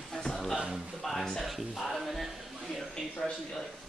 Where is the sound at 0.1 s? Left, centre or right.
Centre.